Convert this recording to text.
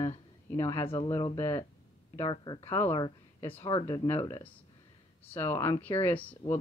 You know, has a little bit darker color, it's hard to notice. So I'm curious, will